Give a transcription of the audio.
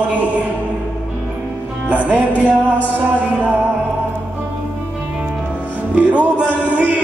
La nebbia salirà, i Ruben.